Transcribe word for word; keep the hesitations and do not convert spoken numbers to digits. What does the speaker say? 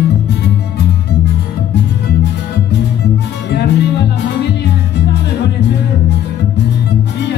Y arriba la familia Chávez, pariente.